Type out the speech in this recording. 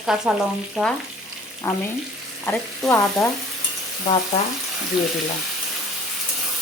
কাঁচা লঙ্কা আমি আরেকটু আদা বাটা দিয়ে দিলাম।